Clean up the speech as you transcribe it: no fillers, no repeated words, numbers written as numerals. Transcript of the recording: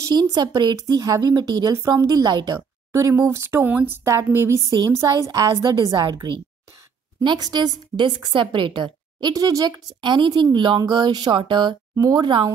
Machine separates the heavy material from the lighter to remove stones that may be same size as the desired grain. Next is disc separator. It rejects anything longer, shorter, more round.